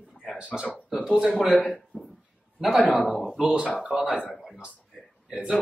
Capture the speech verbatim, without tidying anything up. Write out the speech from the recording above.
しましょう。当然これ、中にはあの労働者が買わない財もありますので、えー、ゼロ。